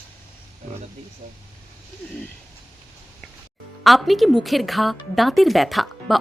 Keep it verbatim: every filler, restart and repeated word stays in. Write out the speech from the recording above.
আপনি কি মুখের ঘা, দাঁতের ব্যথা বা